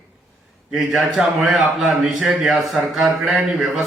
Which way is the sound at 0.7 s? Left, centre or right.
Centre.